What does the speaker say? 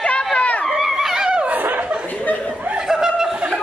Camera!